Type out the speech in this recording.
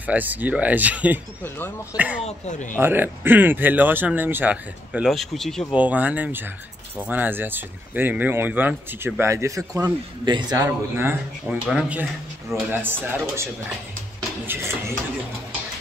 نفسگیر و عجیب. تو پله ما خیلی راحت‌تره. آره، پله هاش هم نمی‌چرخه، پله هاش کوچیکه، واقعا نمی‌چرخه، واقعا اذیت شدیم. بریم بریم. امیدوارم تیکه بعدی فکر کنم بهتر بود، نه؟ امیدوارم که راه دستر باشه بعدی. این که خیلی.